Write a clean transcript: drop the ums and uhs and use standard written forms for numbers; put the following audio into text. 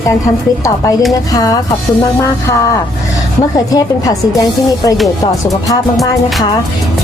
การทำคลิปต่อไปด้วยนะคะ ขอบคุณมากๆค่ะ มะเขือเทศเป็นผักสีแดงที่มีประโยชน์ต่อสุขภาพมากๆนะคะ